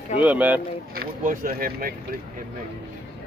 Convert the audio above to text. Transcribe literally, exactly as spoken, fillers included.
Good, man. What was the handmade, please? Handmade.